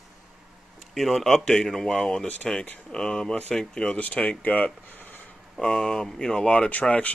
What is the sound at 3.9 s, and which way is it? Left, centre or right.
Speech, left.